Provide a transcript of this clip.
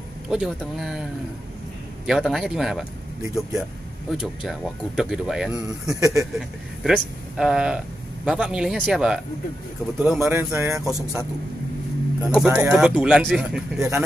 Oh, Jawa Tengah. Jawa Tengahnya di mana, Pak? Di Jogja. Oh, Jogja. Wah, gudeg gitu, Pak ya. Terus Bapak milihnya siapa? Kebetulan kemarin saya 01. Karena Kok kebetulan sih? Ya karena